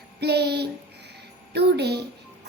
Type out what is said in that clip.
Playing today.